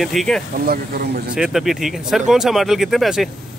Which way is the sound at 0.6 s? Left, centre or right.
Right.